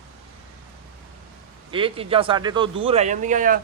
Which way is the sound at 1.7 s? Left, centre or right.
Centre.